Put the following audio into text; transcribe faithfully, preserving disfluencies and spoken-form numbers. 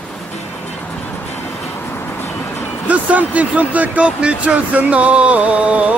There's something from the Copley chosen.